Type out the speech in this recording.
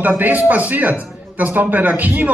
Da das passiert, dass dann bei der Kino